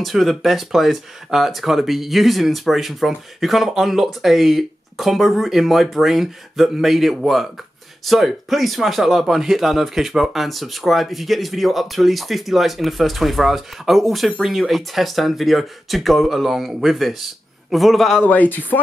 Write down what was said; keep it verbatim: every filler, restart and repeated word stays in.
Two of the best players uh, to kind of be using inspiration from, who kind of unlocked a combo route in my brain that made it work. So please smash that like button, hit that notification bell and subscribe. If you get this video up to at least fifty likes in the first twenty-four hours, I will also bring you a test hand video to go along with this. With all of that out of the way, to find